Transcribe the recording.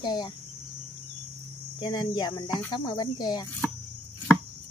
Tre. Cho nên giờ mình đang sống ở Bến Tre.